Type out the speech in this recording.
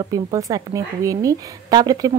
Pimples, acne ହୁଏନି। ତାପରେ ଏଥିରେ ମୁଁ।